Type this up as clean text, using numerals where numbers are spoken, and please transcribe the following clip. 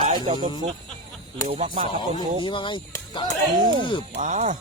เจ้าต้นฟุก เร็วมากๆครับต้นฟุก นี้ว่าไงกระทืบ มา